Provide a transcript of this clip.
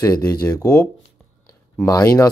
4제곱 마이너스.